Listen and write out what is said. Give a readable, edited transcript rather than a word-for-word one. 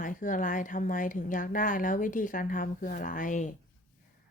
ายคืออะไร ทำไมถึงอยากได้ แล้ววิธีการทำคืออะไร